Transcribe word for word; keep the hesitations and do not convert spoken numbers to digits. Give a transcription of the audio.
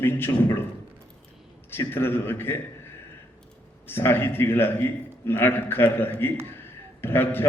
ಮಿಂಚುಹುಳು ಚಿತ್ರದ ಬಗ್ಗೆ ಸಾಹಿತಿಗಳಾಗಿ, ನಾಟಕಕಾರರಾಗಿ, ಪ್ರಾಧ್ಯಾಪಕ.